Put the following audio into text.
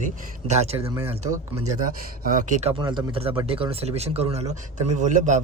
10च्या दरम्यान आलतो, म्हणजे आता केक कापून आलतो, मित्राचा बड्डे करून सेलिब्रेशन करून आलो. तर मी बोललो बाबा.